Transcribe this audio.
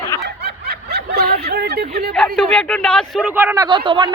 তুমি একটু নাচ শুরু করো না গো, তোমার।